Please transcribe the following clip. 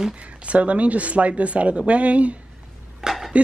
So let me just slide this out of the way.